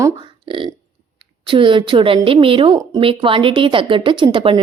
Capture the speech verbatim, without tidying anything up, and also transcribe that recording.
చూ చూడండి మీరు మీ క్వాంటిటీకి తగ్గట్టు చింతపండు.